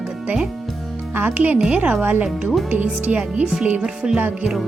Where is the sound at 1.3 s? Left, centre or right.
Right.